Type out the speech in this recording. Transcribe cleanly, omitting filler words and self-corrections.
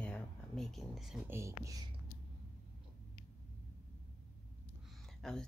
Now I'm making some eggs. I was